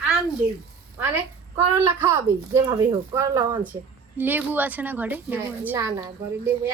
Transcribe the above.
আনবেই, মানে করলা খাওয়াবেই যেভাবেই হোক, করলাও আনছে। লেবু আছে না ঘরে? লেবু আছে। না না, ঘরে লেবু।